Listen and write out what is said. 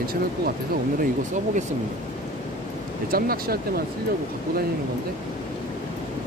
괜찮을 것 같아서 오늘은 이거 써보겠습니다. 짬낚시 할 때만 쓰려고 갖고 다니는 건데.